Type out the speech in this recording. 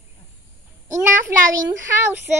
In our flowering house.